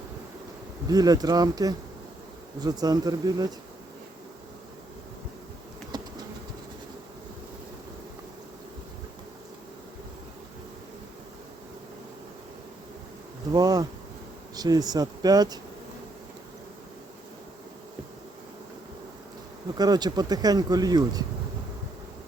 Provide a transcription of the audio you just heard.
Білять рамки. Вже центр білять. 2,65. Ну, коротше, потихеньку льють.